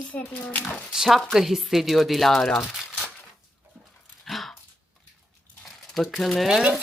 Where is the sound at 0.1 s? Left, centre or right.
Left.